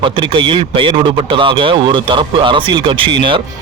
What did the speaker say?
பத்திரிகையில் பெயர் விடுபட்டதாக ஒரு தரப்பு அரசியல் கட்சியினர்.